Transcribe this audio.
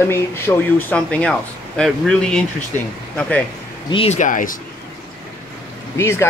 Let me show you something else. Really interesting. Okay, these guys.